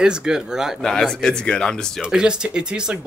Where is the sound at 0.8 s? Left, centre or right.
Centre.